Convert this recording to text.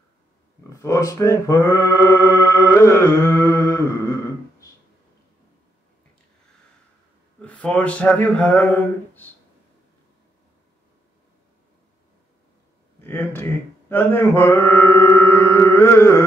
The forest it works. The forest, have you heard? The empty, nothing works.